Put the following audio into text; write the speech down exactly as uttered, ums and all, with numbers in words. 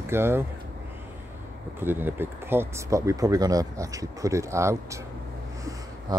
Go. We'll put it in a big pot, but we're probably gonna actually put it out.